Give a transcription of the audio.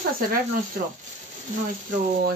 A cerrar nuestro.